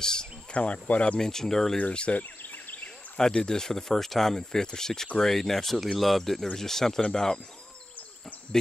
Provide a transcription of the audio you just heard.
Kind of like what I mentioned earlier, is that I did this for the first time in 5th or 6th grade and absolutely loved it. There was just something about